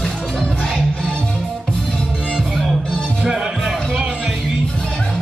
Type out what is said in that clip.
Uh-oh. Driving that car, baby.